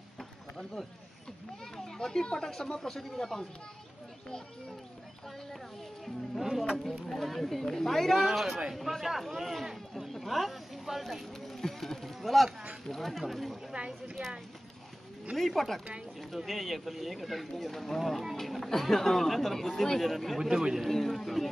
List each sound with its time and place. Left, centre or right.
0.2 s a sound: centre
1.8 s speech: centre
6.7 s speech: centre
8.2 s speech: centre
13.7 s speech: right
15.3 s speech: centre
20.3 s speech: centre
20.9 s speech: centre